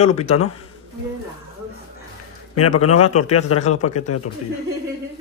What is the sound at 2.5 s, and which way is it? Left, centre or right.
A man's voice, left.